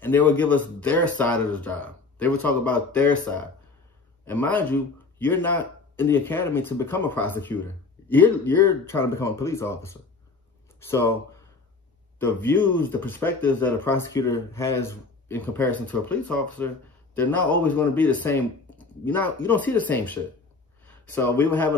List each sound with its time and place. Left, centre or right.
0.0 s speech: centre
12.2 s speech: centre